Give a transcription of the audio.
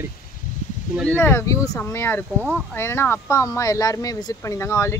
உள்ள வியூ செம்மையாக இருக்கும். ஏன்னா அப்பா அம்மா எல்லாருமே விசிட் பண்ணியிருந்தாங்க ஆல்ரெடி.